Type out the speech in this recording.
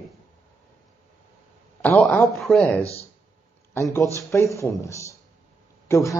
Our prayers and God's faithfulness go hand